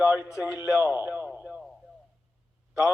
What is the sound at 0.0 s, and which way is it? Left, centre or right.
A man's voice, right.